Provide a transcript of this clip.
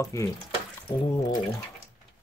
おお。